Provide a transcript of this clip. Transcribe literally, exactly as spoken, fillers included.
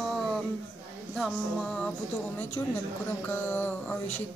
Da, am avut două meciuri, ne bucurăm că au ieșit.